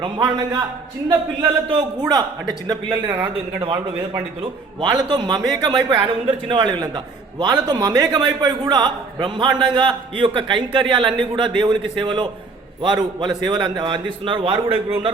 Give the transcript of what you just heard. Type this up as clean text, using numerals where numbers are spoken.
బ్రహ్మాండంగా చిన్న పిల్లలతో కూడా, అంటే చిన్న పిల్లల్ని నేను అనద్దు, ఎందుకంటే వాళ్ళు కూడా వేద పండితులు, వాళ్ళతో మమేకమైపోయి, ఆయన ముందర చిన్నవాళ్ళు వీళ్ళంతా, వాళ్ళతో మమేకమైపోయి కూడా బ్రహ్మాండంగా ఈ యొక్క కైంకర్యాలన్నీ కూడా దేవునికి సేవలో వారు వాళ్ళ సేవలు అందిస్తున్నారు. వారు కూడా ఇక్కడ ఉన్నారు.